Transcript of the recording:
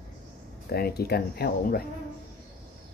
Cái này chỉ cần khá ổn rồi.